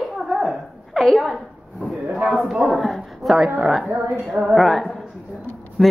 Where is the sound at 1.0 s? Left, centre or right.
Centre.